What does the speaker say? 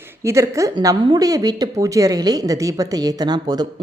இதற்கு நம்முடைய வீட்டு பூஜை அறையிலே இந்த தீபத்தை ஏற்றினா போதும்.